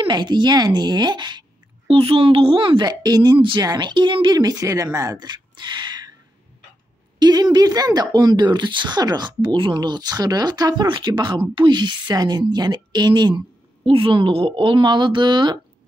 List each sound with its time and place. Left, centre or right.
0.0 s speech: right
2.0 s a woman's voice: right
3.7 s speech: right
5.2 s a sound: right
7.2 s speech: right
10.9 s speech: right
13.8 s speech: right